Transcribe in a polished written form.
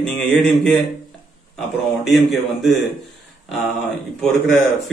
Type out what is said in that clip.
நீங்க ஏடிஎம்கே அப்புறம் டிஎம்கே வந்து இப்போ இருக்கிற